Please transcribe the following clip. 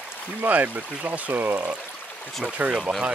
You might, but there's also material behind.